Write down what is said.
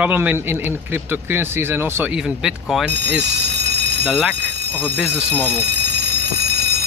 Problem in cryptocurrencies and also even Bitcoin is the lack of a business model.